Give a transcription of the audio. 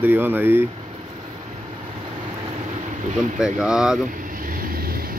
Adriano aí. Jogando pegado.